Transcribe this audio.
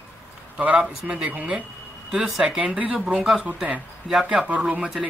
तो अगर आप इसमें देखोगे तो जो सेकेंडरी जो ब्रोंकस होते हैं ये आपके अपर लोब में चले।